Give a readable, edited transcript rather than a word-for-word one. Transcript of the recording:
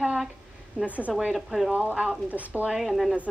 And this is a way to put it all out in display, and then as